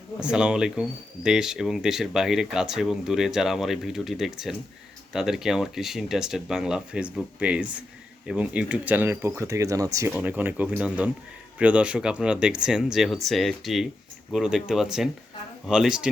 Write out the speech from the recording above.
আসসালামু আলাইকুম। দেশ এবং দেশের বাইরে, কাছে এবং দূরে যারা আমার এই ভিডিওটি দেখছেন তাদেরকে আমার কৃষি interested Bangla Facebook page এবং ইউটিউব চ্যানেলের পক্ষ থেকে জানাচ্ছি অনেক অনেক অভিনন্দন। প্রিয় দর্শক, আপনারা দেখছেন যে হচ্ছে একটি গরু দেখতে পাচ্ছেন, হলিস্টিন।